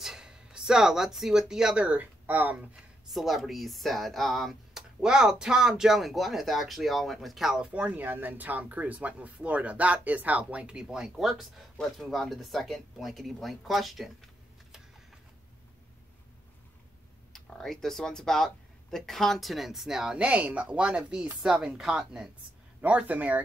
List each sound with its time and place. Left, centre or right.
0.0 s speech: centre; by 2.6 s right
3.1 s speech: centre
5.0 s speech: centre
17.3 s speech: centre
22.8 s speech: right